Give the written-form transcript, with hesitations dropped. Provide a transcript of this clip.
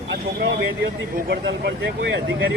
આ છોકરાઓ 2 દિવસથી ભૂખ હડતાલ પર છે. કોઈ અધિકારીઓ